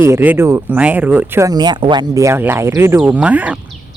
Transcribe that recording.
กี่ฤดูไม่รู้ช่วงเนี้ยวันเดียวหลายฤดูมาก